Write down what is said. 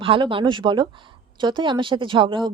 ভালো মানুষ বলো, যতই আমার সাথে ঝগড়া হোক।